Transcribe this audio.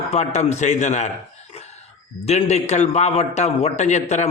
ஆர்ப்பாட்டம் செய்தனர். திண்டுக்கல் மாவட்டம் ஒட்டன்சத்திரம்.